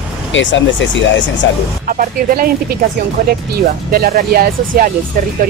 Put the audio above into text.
Esas necesidades en salud. A partir de la identificación colectiva de las realidades sociales, territoriales,